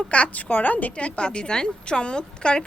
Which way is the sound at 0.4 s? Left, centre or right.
Left.